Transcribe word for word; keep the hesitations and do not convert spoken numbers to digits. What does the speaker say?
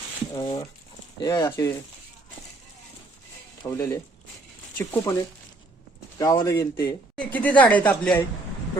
अं, हे असे ठेवलेले चिक्कू पण आहे, गावाला गेले ते. किती झाड आहेत आपले आई?